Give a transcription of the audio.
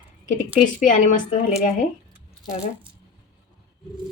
किती क्रिस्पी आणि मस्त झालेली आहे. बघा.